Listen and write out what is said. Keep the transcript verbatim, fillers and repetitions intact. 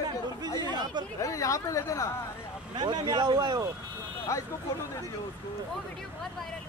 उर्फी जी यहाँ पर, अरे यहाँ पे लेते ना, बहुत गिरा हुआ है वो। हाँ, इसको फोटो दे दीजिए उसको। वो वीडियो बहुत वायरल।